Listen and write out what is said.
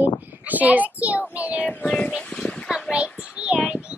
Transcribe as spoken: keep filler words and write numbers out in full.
Another cute little mermaid come right here.